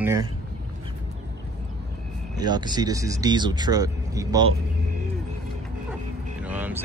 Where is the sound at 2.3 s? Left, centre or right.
Centre.